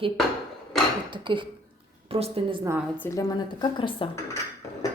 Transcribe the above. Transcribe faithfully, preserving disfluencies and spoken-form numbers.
От таких просто не знаю, це для мене така краса.